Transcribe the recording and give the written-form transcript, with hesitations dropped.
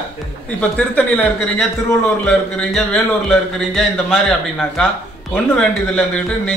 இப்போ திருத்தணியில் இருக்கிறீங்க, திருவள்ளூரில் இருக்கிறீங்க, வேலூரில் இருக்கிறீங்க, இந்த மாதிரி அப்படின்னாக்கா ஒன்று வேண்டியதில் இருந்துக்கிட்டு.